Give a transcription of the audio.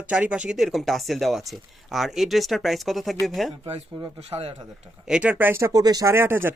চারিপাশে কিন্তু এরকম টাসেল দেওয়া আছে। আর এই ড্রেসটার প্রাইস কত থাকবে ভাইয়া? প্রাইস পড়বে আপনার 8,500 টাকা। এটার প্রাইসটা পড়বে 8,500।